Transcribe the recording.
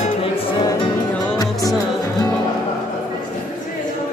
Tek sen yoksan.